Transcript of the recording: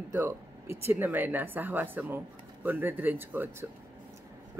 విచ్ఛిన్నమైన సహవాసము పునరుద్ధరించుకోవచ్చు.